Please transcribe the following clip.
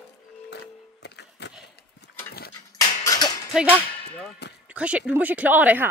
Trygve, du må ikke klare deg her.